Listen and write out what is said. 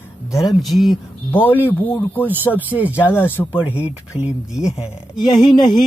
धर्म जी बॉलीवुड को सबसे ज्यादा सुपरहिट फिल्म दिए हैं। यही नहीं,